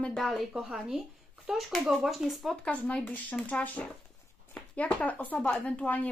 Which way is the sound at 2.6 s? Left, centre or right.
Left.